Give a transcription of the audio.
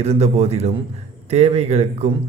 இருந்தபோதிலும் தேவைகளுக்கும்.